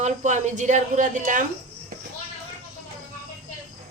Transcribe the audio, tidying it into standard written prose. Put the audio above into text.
অল্প আমি জিরার গুঁড়া দিলাম।